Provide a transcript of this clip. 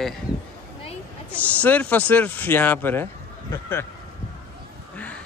सिर्फ और सिर्फ यहाँ पर है।